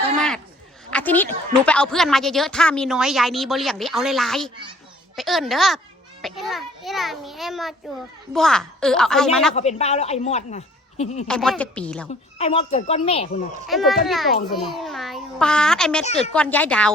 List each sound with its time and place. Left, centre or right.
0.2 s a sound: centre
1.6 s a woman's voice: centre
9.6 s speech: centre
11.3 s a woman's voice: centre
12.4 s speech: centre
13.7 s a woman's voice: centre